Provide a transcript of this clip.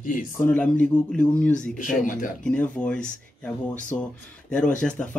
Khono lami liku music. Kanje, Madala. Ngine voice, yabo. So that was just a